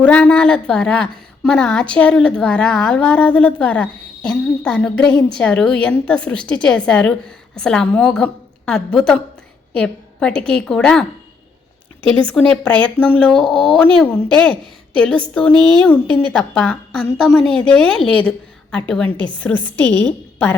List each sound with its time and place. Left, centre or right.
0.0 s a woman's voice: centre
12.2 s a woman's voice: centre
15.5 s a woman's voice: centre
15.8 s a woman's voice: centre
19.1 s a woman's voice: right
19.4 s a woman's voice: centre